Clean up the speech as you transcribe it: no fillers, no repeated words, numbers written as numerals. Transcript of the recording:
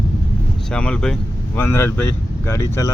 શ્યામલભાઈ, વનરાજભાઈ ગાડી ચલાવે.